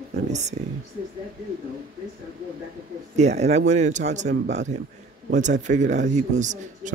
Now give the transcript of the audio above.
Let me see. Yeah, and I went in and talked to him about him once I figured out he was